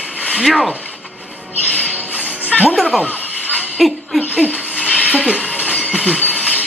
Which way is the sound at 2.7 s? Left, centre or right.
Centre.